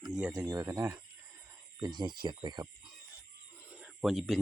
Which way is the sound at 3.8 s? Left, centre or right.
Centre.